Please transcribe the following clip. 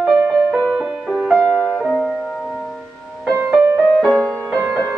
(no speech)